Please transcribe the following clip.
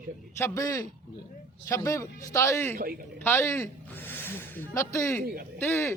26, 26, 27, 28, 29, 30।